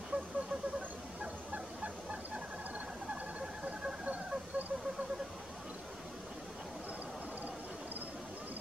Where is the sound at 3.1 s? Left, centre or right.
Right.